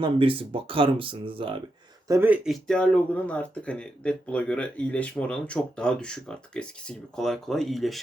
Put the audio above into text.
Birisi. Bakar mısınız abi? Tabi ihtiyar Logan'ın artık hani Deadpool'a göre iyileşme oranı çok daha düşük artık, eskisi gibi kolay kolay.